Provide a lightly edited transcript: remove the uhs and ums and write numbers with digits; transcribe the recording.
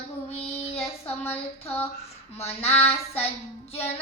रघुवीर समर्थ. मना सज्जन.